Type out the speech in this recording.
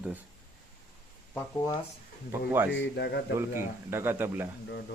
पकवास, पकवास, ढोलकी, डगा ढोलकी, डगा tabla.